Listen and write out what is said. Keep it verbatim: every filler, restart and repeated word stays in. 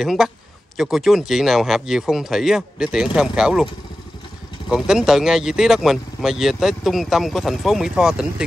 Hướng Bắc cho cô chú anh chị nào hợp về phong thủy để tiện tham khảo luôn. Còn tính từ ngay vị trí đất mình mà về tới trung tâm của thành phố Mỹ Tho, tỉnh Tiền.